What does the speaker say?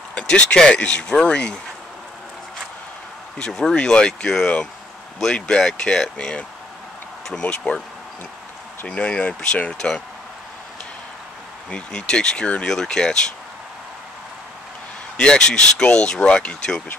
This cat is very, he's a very like laid back cat, man, for the most part. Say 99% of the time. He takes care of the other cats. He actually scolds Rocky too, because